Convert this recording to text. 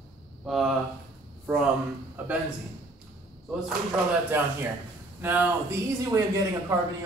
From a benzene. So let's redraw that down here. Now, the easy way of getting a carbonyl